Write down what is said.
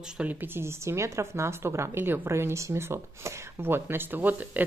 Что ли, 50 метров на 100 грамм, или в районе 700. Вот, значит, вот.